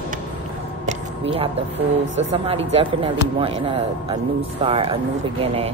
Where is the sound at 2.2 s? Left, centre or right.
Right.